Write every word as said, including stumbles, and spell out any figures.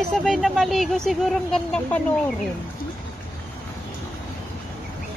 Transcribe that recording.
Sabay na maligo siguro ang gandang panoorin.